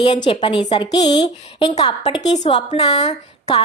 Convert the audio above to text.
అని చెప్పనేసరికి ఇంకా అప్పటికి స్వప్న.